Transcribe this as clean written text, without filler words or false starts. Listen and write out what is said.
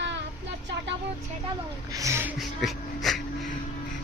আপনার চাটা বড় ছেটা।